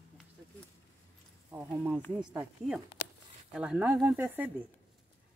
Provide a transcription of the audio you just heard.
Mostra aqui. Ó, o romãzinho está aqui, ó. Elas não vão perceber.